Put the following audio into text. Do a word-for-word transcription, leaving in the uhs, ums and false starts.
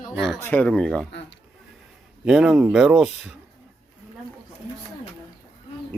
어, 체르미가. 얘는 메로스.